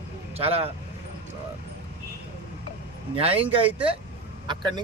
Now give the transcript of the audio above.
చాలా న్యాయంగా అయితే అక్కడి నుంచి.